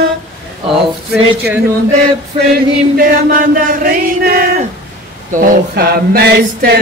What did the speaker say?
Auf Zwetschgen und Äpfel, Himbeer, Mandarine, doch am meisten.